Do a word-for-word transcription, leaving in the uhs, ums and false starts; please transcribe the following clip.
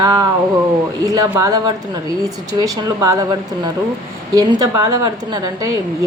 ఇలా బాధపడుతున్నారు, ఈ సిచ్యువేషన్లో బాధపడుతున్నారు. ఎంత బాధపడుతున్నారంటే.